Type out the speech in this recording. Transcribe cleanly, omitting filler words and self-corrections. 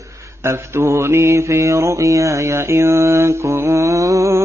أفتوني في رؤياي إن كنتم.